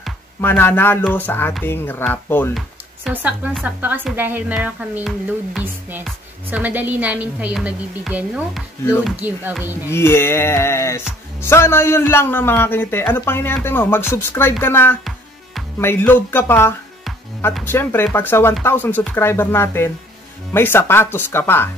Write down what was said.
Mananalo sa ating raffle. So, saktong-sakto kasi dahil meron kaming load business. So, madali namin kayo mabibigyan no load giveaway na. Yes! So, ano yun lang ng mga kingiti. Ano pang iniantay mo? Mag-subscribe ka na, may load ka pa, at syempre, pag sa 1,000 subscriber natin, may sapatos ka pa.